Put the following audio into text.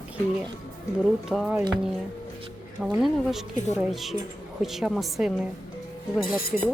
Такі брутальні. А вони не важкі, до речі, хоча масивний вигляд.